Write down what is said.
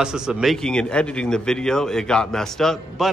Process of making and editing the video, it got messed up, but